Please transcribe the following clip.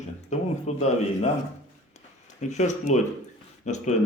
Тому хто дав її нам, якщо ж плоть достойна.